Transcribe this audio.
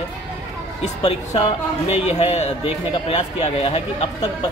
इस परीक्षा में यह देखने का प्रयास किया गया है कि अब तक।